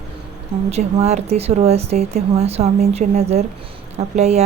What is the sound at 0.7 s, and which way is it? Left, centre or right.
Speech, right.